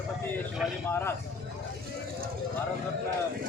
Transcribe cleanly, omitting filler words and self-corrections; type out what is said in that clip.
Chhatrapati Shivaji Maharaj, Bharat Ratna.